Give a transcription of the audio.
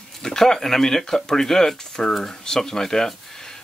The cut, and I mean it cut pretty good for something like that.